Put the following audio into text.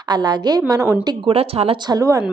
అలాగే మన ఒంటికి కూడా చాలా చలువ.